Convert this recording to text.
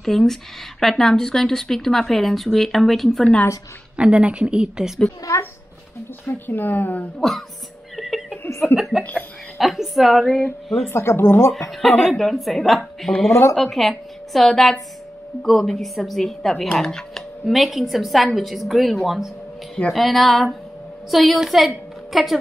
Things. Right now I'm just going to speak to my parents. Wait, I'm waiting for Naz and then I can eat this. Naz, I'm just making a... What? I'm sorry. It looks like a Don't say that. Okay, so that's gobi ki sabzi that we had. Making some sandwiches, grilled ones. Yep. And so you said ketchup.